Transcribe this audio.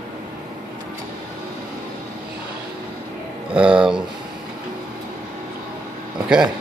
Okay.